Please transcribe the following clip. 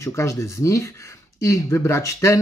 każdy z nich i wybrać ten,